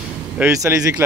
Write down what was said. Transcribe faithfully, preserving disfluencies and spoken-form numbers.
Et ça les éclate.